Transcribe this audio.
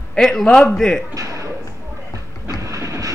It loved it.